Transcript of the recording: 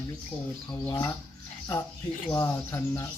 ยุโก ภวะ อภิวาทน